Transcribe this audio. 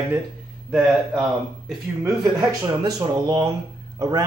That if you move it actually on this one along around.